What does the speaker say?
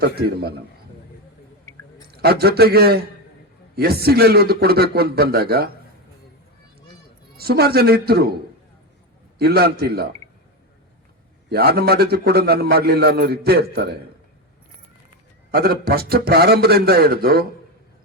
ತೀರ್ಮಾನ. ಅದ್ರ ಜೊತೆಗೆ ಎಸ್ಸಿಗಳಲ್ಲಿ ಒಂದು ಕೊಡಬೇಕು ಅಂತ ಬಂದಾಗ ಸುಮಾರು ಜನ ಇದ್ರು, ಇಲ್ಲ ಅಂತಿಲ್ಲ. ಯಾರನ್ನ ಮಾಡಿದ್ರು ಕೂಡ ನಾನು ಮಾಡ್ಲಿಲ್ಲ ಅನ್ನೋರು ಇದ್ದೇ ಇರ್ತಾರೆ. ಆದ್ರೆ ಫಸ್ಟ್ ಪ್ರಾರಂಭದಿಂದ ಹಿಡಿದು.